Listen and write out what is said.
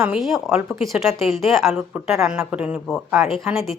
আমি অল্প কিছুটা তেল দিয়ে আলুর পুরটা রান্না করে নিব। আর এখানে দিচ্ছি।